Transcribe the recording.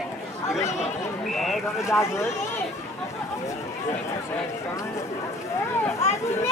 Yeah, got the dog.